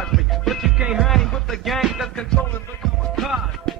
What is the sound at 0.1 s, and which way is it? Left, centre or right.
Music, centre.